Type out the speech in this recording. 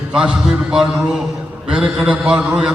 Kashmir border, ಬೇರೆ ಕಡೆ border.